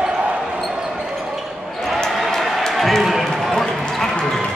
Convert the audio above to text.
Jalen Horton Tucker.